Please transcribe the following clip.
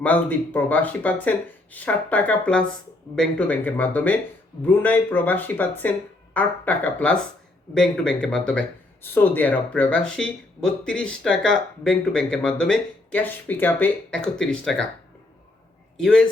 মালদ্বীপ প্রবাসী পাচ্ছেন 60 টাকা plus bank to ব্যাংকের মাধ্যমে। ব্রুনাই প্রবাসী পাচ্ছেন 8 টাকা plus bank to ব্যাংকের মাধ্যমে। সৌদি আরব প্রবাসী 32 টাকা ব্যাংক টু ব্যাংকের মাধ্যমে, ক্যাশ পিক আপে 31 টাকা। ইউএস।